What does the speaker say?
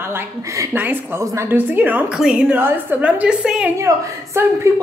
I like nice clothes and I do, you know, I'm clean and all this stuff. But I'm just saying, you know, certain people.